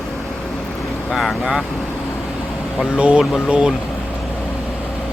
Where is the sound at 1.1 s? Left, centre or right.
Centre.